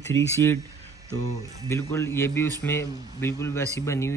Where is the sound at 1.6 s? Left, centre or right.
Centre.